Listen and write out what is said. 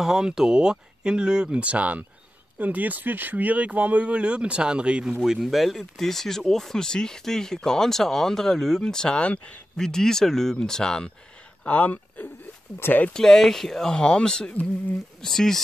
Haben da in Löwenzahn. Und jetzt wird es schwierig, wenn wir über Löwenzahn reden wollen, weil das ist offensichtlich ganz ein anderer Löwenzahn wie dieser Löwenzahn. Zeitgleich haben sie